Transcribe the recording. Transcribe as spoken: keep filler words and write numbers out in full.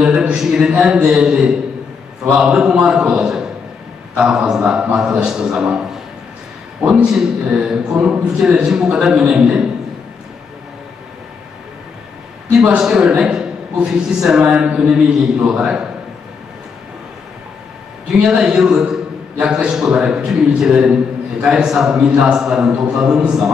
Bu şirketin en değerli varlığı bu marka olacak. Daha fazla markalaştığı zaman. Onun için e, konu ülkeler için bu kadar önemli. Bir başka örnek bu fikri sermayenin önemiyle ilgili olarak. Dünyada yıllık yaklaşık olarak bütün ülkelerin gayri safi milli hasılalarını topladığımız zaman